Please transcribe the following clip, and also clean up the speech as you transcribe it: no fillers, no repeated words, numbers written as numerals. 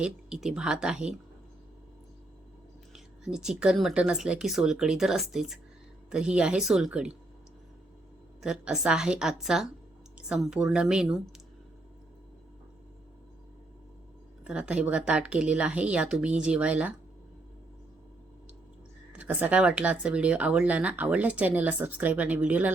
इथे भात आहे आणि चिकन मटन असलं की सोलकढी तर असतेच, तर ही आहे सोलकढी. तर असा आहे आजचा संपूर्ण मेनू. तर आता हे बघा ताट केलेलं आहे, या तुम्ही जेवायला. तर कसा काय वाटला आजचा व्हिडिओ? आवडला ना? आवडल्यास चॅनलला सबस्क्राईब आणि व्हिडिओला.